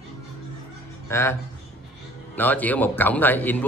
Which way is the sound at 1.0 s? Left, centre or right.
Centre.